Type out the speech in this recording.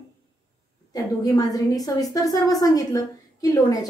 त्या दोघी मांजरींनी सविस्तर सर्व सांगितलं की लोण्याच्या.